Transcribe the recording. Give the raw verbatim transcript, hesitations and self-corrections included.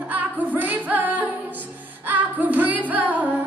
I could reverse, I could reverse.